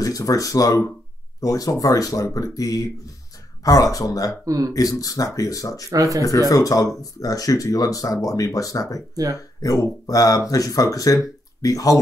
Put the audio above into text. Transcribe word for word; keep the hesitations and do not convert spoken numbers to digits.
It's a very slow, well, it's not very slow, but the parallax on there Mm. isn't snappy as such. If you're a Okay, yeah. field target uh, shooter, you'll understand what I mean by snappy. Yeah. It'll, um, as you focus in, the whole